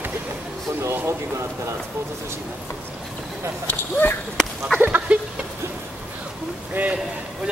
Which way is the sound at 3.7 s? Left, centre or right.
Left.